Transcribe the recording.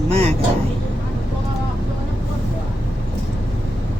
มาก็ได้